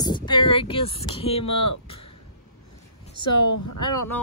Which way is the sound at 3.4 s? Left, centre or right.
Left.